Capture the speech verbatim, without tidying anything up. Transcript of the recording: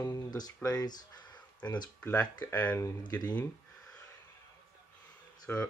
Displays, and it's black and green. So.